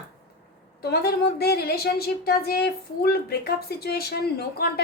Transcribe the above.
তোমাদের মধ্যে রিলেশনশিপটা যে full breakup situation, no contact.